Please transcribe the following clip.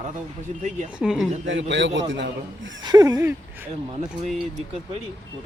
મારા તો પછી થઈ ગયા. ભયો ગોતી ના આપણે. એટલે મને થોડી દિક્કત પડી.